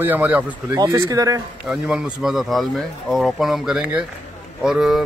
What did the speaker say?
बजे हमारी ऑफिस खुलेगी। ऑफिस किधर है? अंजुमन मुस्लिम आज़ाद हॉल में, और ओपन हम करेंगे। और।